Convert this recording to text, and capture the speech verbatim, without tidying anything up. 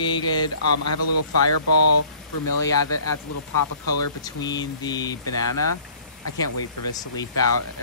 Um, I have a little fireball bromeliad that adds a little pop of color between the banana. I can't wait for this to leaf out.